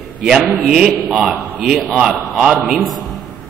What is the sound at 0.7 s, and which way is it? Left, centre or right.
A man's voice, centre.